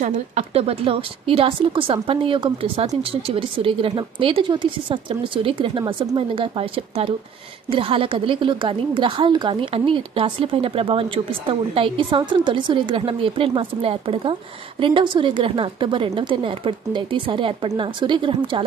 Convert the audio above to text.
Channel అక్టోబర్లో ఈ రాశులకు సంపన్న యోగం ప్రసాదించిన చివరి సూర్యగ్రహణం. వేద జ్యోతిష శాస్త్రంలో సూర్యగ్రహణం అశుభమైనగా చెప్తారు. గ్రహాల కదలికలు కానీ గ్రహాలు కానీ అన్ని రాశులపైన ప్రభావం చూపిస్తూ ఉంటాయి. ఈ సంవత్సరం తొలి సూర్యగ్రహణం ఏప్రిల్ మాసంలో ఏర్పడగా రెండవ సూర్యగ్రహణం అక్టోబర్ 2వ తేదీన ఏర్పడుతుంది. అయితే ఈసారి ఏర్పడిన సూర్యగ్రహణం చాలా